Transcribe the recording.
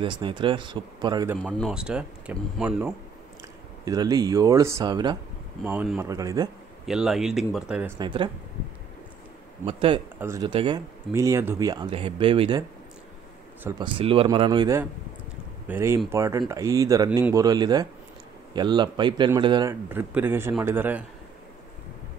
ಸ್ನೇಹಿತರೆ, ಸೂಪರಾಗಿದೆ. ಮಣ್ಣು ಅಷ್ಟೇ ಕೆಂಪು ಮಣ್ಣು. ಇದರಲ್ಲಿ 7000 ಮಾವಿನ ಮರಗಳಿದೆ. ಎಲ್ಲ ಈಲ್ಡಿಂಗ್ ಬರ್ತಾಯಿದೆ ಸ್ನೇಹಿತರೆ. ಮತ್ತು ಅದ್ರ ಜೊತೆಗೆ ಮೀಲಿಯಾ ದುಬಿಯಾ ಅಂದರೆ ಹೆಬ್ಬೇವು ಇದೆ, ಸ್ವಲ್ಪ ಸಿಲ್ವರ್ ಮರನೂ ಇದೆ. Very important. 5 running borewell ಇದೆ. ಎಲ್ಲ ಪೈಪ್ಲೈನ್ ಮಾಡಿದ್ದಾರೆ, ಡ್ರಿಪ್ ಇರಿಗೇಷನ್ ಮಾಡಿದ್ದಾರೆ.